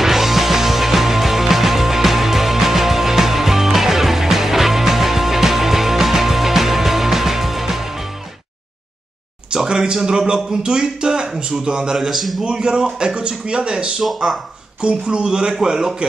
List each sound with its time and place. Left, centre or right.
0.0 s music: centre
9.5 s speech: centre
12.4 s speech: right
14.0 s speech: centre
14.8 s speech: right